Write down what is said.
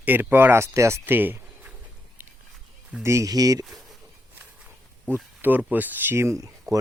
এরপর আস্তে আস্তে দিঘির উত্তর পশ্চিম।